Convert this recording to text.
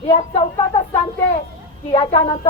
या चौकातच सांगते की याच्यानंतर.